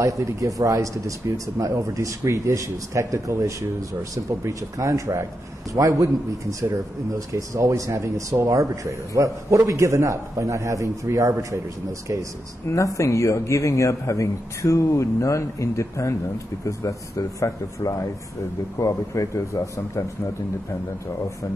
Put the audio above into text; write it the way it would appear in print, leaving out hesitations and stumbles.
Likely to give rise to disputes over discrete issues, technical issues, or simple breach of contract. Why wouldn't we consider, in those cases, always having a sole arbitrator? What are we giving up by not having three arbitrators in those cases? Nothing. You are giving up having two non-independent, because that's the fact of life. The co-arbitrators are sometimes not independent or often.